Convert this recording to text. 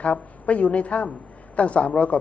ครับ ไปอยู่ในถ้ำตั้ง300กว่า